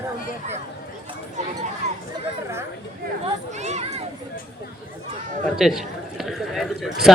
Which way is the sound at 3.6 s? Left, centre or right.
Right.